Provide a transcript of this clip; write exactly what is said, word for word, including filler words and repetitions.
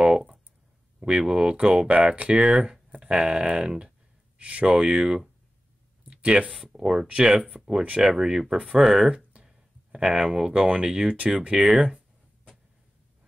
We will go back here and show you GIF or GIF, whichever you prefer. And we'll go into YouTube here.